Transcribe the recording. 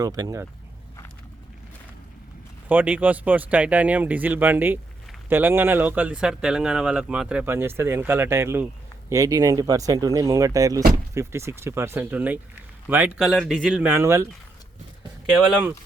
Open కాదు. Ford eco sports titanium diesel బండి, Telangana local sir. Telangana వాళ్ళకు మాత్రమే పనిచేస్తుంది. వెనకాల టైర్లు 80-90% ఉన్నాయి, ముంగ టైర్లు 50-60% ఉన్నాయి. White colour diesel manual, కేవలం.